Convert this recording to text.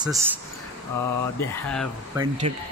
They have painted.